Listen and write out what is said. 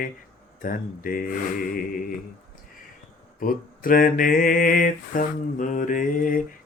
തന്റെ പുത്രനെ തന്നൊരേ.